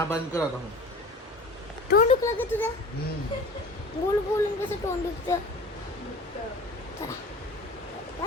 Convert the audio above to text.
बंद कर आता. तोंड दुखलं का तुझं? बोल बोलून कसं तोंड दुखतं. चला.